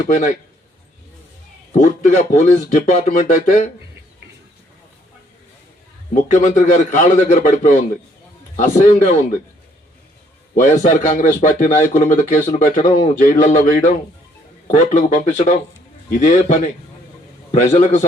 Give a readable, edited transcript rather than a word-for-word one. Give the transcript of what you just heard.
పోయినాయి. పూర్తిగా police department అయితే ముఖ్యమంత్రి గారి కాళ్ళ దగ్గర పడిపోయి ఉంది, అసహ్యంగా ఉంది. వైఎస్ఆర్ కాంగ్రెస్ పార్టీ నాయకుల మీద కేసులు పెట్టడం, జైళ్లలో వేయడం, కోర్టులకు పంపించడం, ఇదే పని. ప్రజలకు.